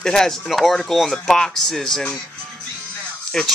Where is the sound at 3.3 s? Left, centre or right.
Centre.